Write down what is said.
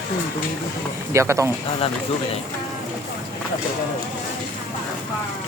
เดี๋ยวก็ต้อง อ้าวแล้วไม่สู้ไปไหน?